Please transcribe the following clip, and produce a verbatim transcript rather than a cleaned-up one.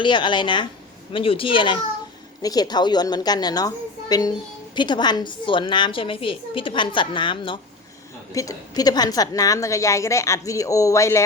เรียกอะไรนะ มันอยู่ที่อะไร ในเขตเถาหยวนเหมือนกันน่ะเนาะ เป็นพิพิธภัณฑ์สวนน้ำใช่ไหมพี่ พิพิธภัณฑ์สัตว์น้ำเนาะ พิพิธภัณฑ์สัตว์น้ำนะก็ยายก็ได้อัดวิดีโอไว้แล้ว